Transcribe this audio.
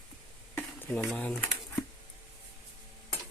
Ito naman.